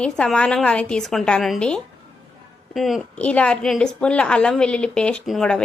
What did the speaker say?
సమానంగానే తీసుకుంటానండి. ఇలా 2 స్పూన్ల అల్లం వెల్లుల్లి పేస్ట్ని కూడా.